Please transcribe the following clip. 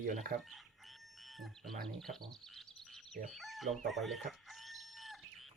อยู่นะครับ ประมาณนี้ครับผม เดี๋ยวลงต่อไปเลยครับ